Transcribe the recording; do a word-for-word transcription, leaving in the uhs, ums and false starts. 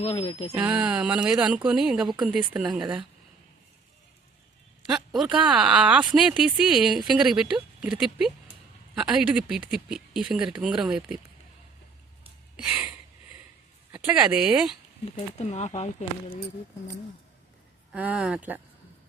ఊరకు పెట్టేసి. ఆ, మనం ఏదో అనుకొని గబుక్కుని తీస్తున్నాం కదా. ఆ, ఊరికా ఆ హాఫ్నే తీసి ఫింగర్కి పెట్టు, ఇటు తిప్పి, ఆ, ఇటు తిప్పి, ఇటు తిప్పి, ఈ ఫింగర్ ఇటు ఉంగరం వైపు తిప్పి. అట్లా కాదే. ఇది పెడుతున్నా, ఆఫ్ ఆగిపోయింది కదా, ఇరుగుతుందని. ఆ, అట్లా.